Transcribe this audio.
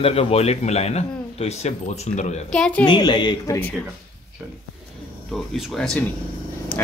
अंदर का वॉयलेट मिलाए ना तो इससे बहुत सुंदर हो जाता है। नील है ये एक तरीके का। चलिए, तो इसको ऐसे नहीं।